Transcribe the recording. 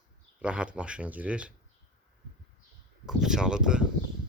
Rahat maşın girir. Kupçalıdır.